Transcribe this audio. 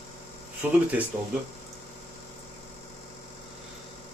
Sulu bir test oldu.